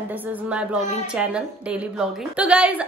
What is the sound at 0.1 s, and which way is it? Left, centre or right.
A woman's voice, centre.